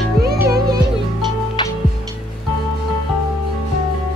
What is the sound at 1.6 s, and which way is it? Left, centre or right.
Music, centre.